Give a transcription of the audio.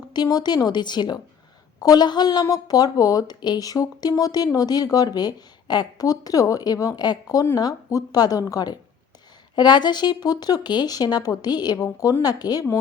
শুক্তিমতী নদী ছিল। কোলাহল নামক পর্বত এই শুক্তিমতী নদীর গর্ভে এক পুত্র এবং এক কন্যা উৎপাদন করে। রাজা সেই পুত্রকে সেনাপতি এবং কন্যাকে।